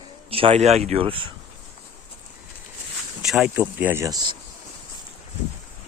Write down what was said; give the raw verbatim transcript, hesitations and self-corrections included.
Çaylığa gidiyoruz. Çay toplayacağız.